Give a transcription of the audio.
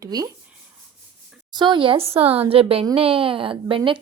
So S, ಅಂದರೆ ಬೆಣ್ಣೆ.